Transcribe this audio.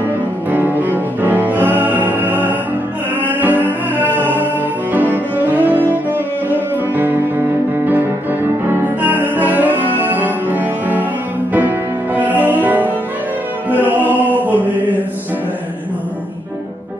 Però volersi bene, ma.